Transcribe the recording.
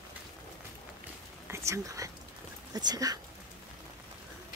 아, 잠깐만. 제가.